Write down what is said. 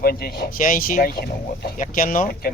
85 86 90 91.